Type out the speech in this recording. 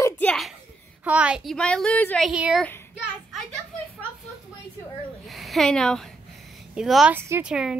Yeah. Alright, you might lose right here. Guys, I definitely front flipped way too early. I know. You lost your turn.